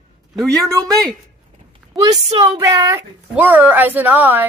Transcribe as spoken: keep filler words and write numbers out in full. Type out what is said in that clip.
New year, new me. Was so back. Were, as in I.